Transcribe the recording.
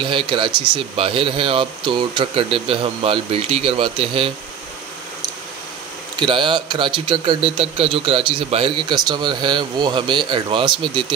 है। कराची से बाहर हैं आप तो ट्रक अड्डे पे हम माल बिल्टी करवाते हैं। किराया कराची ट्रक अड्डे तक का जो कराची से बाहर के कस्टमर हैं वो हमें एडवांस में देते।